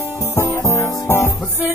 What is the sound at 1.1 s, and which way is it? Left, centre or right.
Music, left.